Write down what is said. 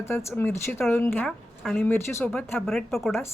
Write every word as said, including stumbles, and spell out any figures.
त्यातच मिरची तळून घ्या आणि मिरचीसोबत हा ब्रेड पकोडा.